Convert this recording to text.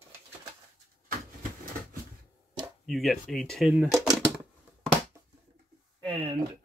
You get a tin and